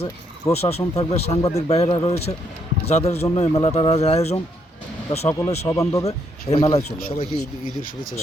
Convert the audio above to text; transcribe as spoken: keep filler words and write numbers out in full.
প্রশাসন থাকবে, সাংবাদিক বাইরা রয়েছে, যাদের জন্য এই মেলাটার আজ আয়োজন। তা সকলে সবান্ধবে এই মেলায় চলে আসবে। সবাইকে ঈদ- ঈদের শুভেচ্ছা।